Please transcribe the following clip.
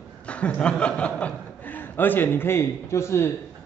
而且你可以就是。